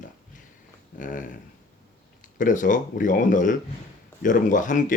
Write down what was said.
그래서 우리가 오늘 여러분과 함께.